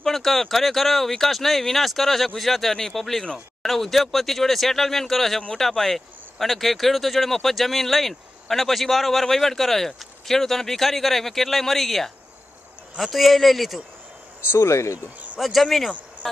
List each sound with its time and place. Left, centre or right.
0.0 s speech: centre
14.5 s speech: left
15.3 s speech: centre